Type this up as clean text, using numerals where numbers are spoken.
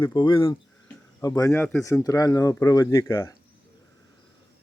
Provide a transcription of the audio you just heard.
Не повинен обганяти центрального проводника.